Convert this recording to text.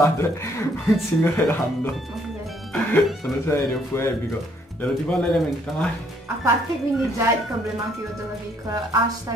Un signore random. Ma sei serio? Sono serio, fu epico. Ero tipo alle elementari. A parte quindi già il problematico già da piccola.